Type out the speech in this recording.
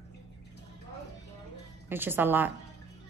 Which is a lot.